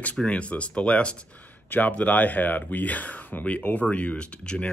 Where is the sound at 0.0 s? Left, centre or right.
Left.